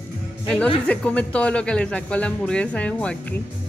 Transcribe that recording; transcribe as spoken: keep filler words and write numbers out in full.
El Osi se come todo lo que le sacó la hamburguesa de Joaquín.